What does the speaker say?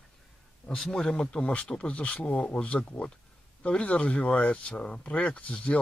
Смотрим о том, а что произошло вот за год. Таврида развивается, проект сделан.